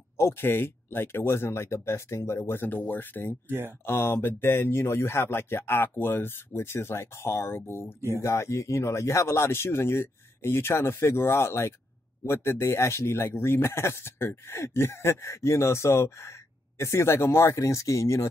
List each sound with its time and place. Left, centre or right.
0.2 s speech: left
3.4 s speech: right
3.8 s speech: left
8.2 s a man's voice: left